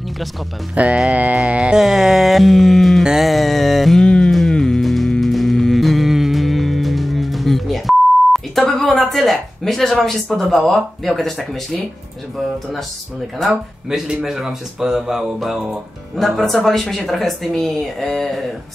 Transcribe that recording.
Mikroskopem. Nie. I to by było na tyle. Myślę, że wam się spodobało. Białka też tak myśli, że bo to nasz wspólny kanał. Myślimy, że wam się spodobało, bało. Napracowaliśmy się trochę z tymi.